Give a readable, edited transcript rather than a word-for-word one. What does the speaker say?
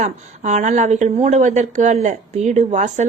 ஆனால் அவைகள் மூடுவதற்கு அல்ல, வீடு வாசல்.